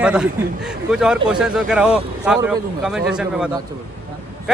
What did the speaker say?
कुछ और क्वेश्चन वगैरह हो आप मेरे को कमेंट सेक्शन में बताओ।